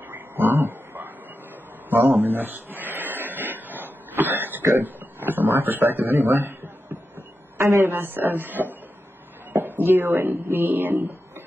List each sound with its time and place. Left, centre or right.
0.1 s dog: right
1.9 s a sound: right
7.8 s speech: right